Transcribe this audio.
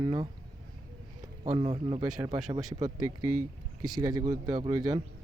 অন্য অন্য পেশার পাশাপাশি প্রত্যেকেরই কৃষিকাজে গুরুত্ব দেওয়া প্রয়োজন।